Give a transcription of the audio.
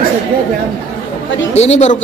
Ini baru.